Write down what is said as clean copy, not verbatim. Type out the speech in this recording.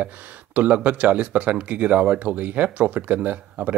तो लगभग 40% की गिरावट हो गई है प्रॉफिट के अंदर। अब।